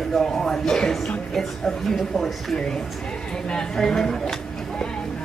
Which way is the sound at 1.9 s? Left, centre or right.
Centre.